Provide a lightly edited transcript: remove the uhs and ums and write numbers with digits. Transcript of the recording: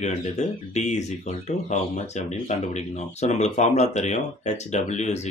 வேண்டியது D is equal to how much அப்படின்னு கண்டுபிடிக்கணும். ஸோ நம்மளுக்கு ஃபார்முலா தெரியும், HW is.